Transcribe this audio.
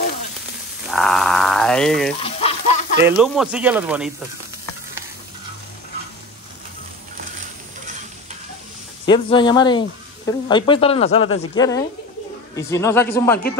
Ay, el humo sigue a los bonitos. Siéntese, doña Mari. Ahí puede estar en la sala si quiere, ¿eh? Y si no, sáquese un banquito.